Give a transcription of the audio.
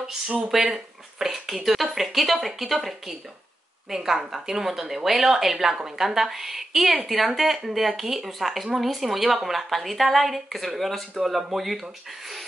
Súper fresquito, fresquito, fresquito, fresquito. Me encanta, tiene un montón de vuelo, el blanco me encanta. Y el tirante de aquí, o sea, es monísimo, lleva como la espaldita al aire, que se le vean así todas las mollitas.